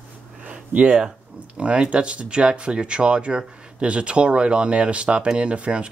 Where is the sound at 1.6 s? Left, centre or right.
Right.